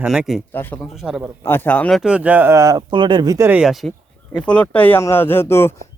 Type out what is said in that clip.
নাকি? 4 শতাংশ 12.5। আচ্ছা, আমরা একটু প্লটের ভিতরেই আসি। এই প্লটটাই আমরা যেহেতু